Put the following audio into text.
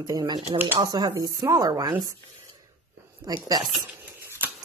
In a minute. And then we also have these smaller ones like this.